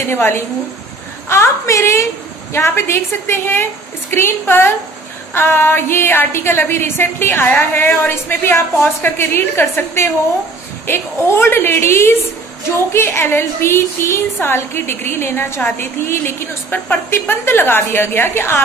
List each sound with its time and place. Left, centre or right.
0.1 s a woman's voice: left